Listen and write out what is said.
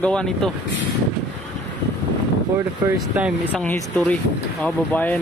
Gawa nito. For the first time, isang history, mga kababayan.